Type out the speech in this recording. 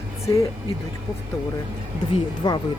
Це ідуть повтори. Два види.